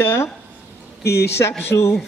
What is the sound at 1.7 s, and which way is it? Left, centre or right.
Speech, left.